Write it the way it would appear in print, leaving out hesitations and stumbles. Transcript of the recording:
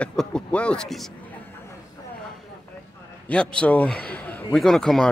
Wowskis. Yep, so we're going to come out.